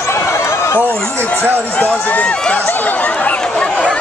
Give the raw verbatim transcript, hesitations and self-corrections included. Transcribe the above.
Oh, you can tell these dogs are getting faster.